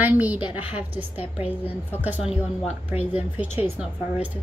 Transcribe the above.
Me that I have to stay present, focus only on what present. Future is not for us to.